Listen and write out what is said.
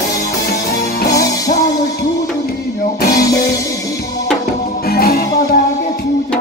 창을 두드리며 우네. 땅바닥에 주저.